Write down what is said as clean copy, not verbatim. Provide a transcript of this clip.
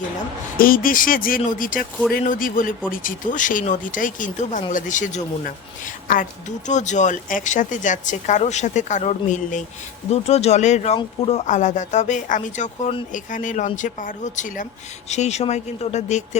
গেলাম। এই দেশে যে নদীটা খোরে নদী বলে পরিচিত, সেই নদীটাই কিন্তু বাংলাদেশের যমুনা। আর দুটো জল একসাথে যাচ্ছে, কারোর সাথে কারোর মিল নেই, দুটো জলের রং পুরো আলাদা। তবে আমি যখন এখানে লঞ্চে পার হচ্ছিলাম সেই সময় কিন্তু ওটা দেখতে